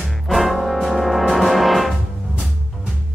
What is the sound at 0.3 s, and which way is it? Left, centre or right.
Music, centre.